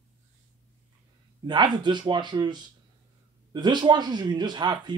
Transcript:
Now the dishwashers you can just have people.